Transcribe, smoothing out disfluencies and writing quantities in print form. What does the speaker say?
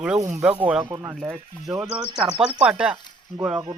सगळे उंब्या गोळा करून आणल्या आहेत. जवळजवळ 4-5 पाट्या गोळा करून.